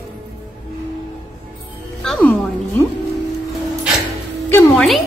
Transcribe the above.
Good morning. Good morning.